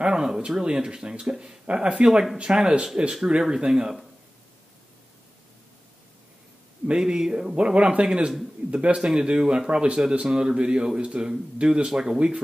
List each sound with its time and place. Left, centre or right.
0.0 s speech: centre
2.0 s speech: centre
6.9 s speech: centre